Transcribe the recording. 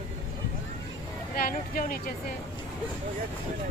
रैन उठ जाओ नीचे से।